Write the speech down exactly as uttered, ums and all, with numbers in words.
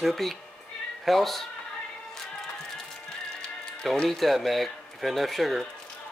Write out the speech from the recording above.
Snoopy house? Don't eat that, Mac. You've had enough sugar.